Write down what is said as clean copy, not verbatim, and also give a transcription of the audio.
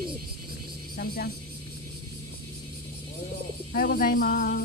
サムちゃん。おはようございます。